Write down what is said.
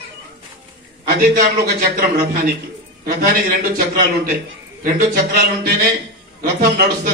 అధికారులు ఒక చక్రం రథానికి రెండు చక్రాలు ఉంటాయి. రెండు చక్రాలు ఉంటేనే రథం నడుస్తుంది.